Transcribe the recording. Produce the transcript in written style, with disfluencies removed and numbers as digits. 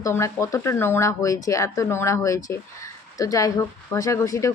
তোমরা কতটা নোংরা হয়েছে, এত নোংরা হয়েছে। তো যাই হোক, ঘষাঘষিটা।